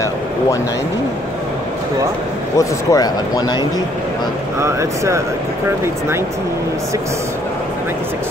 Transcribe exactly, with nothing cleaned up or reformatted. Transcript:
At one ninety? What? What's the score at? Like one ninety? Uh, it's uh, currently it's ninety-six, ninety-six.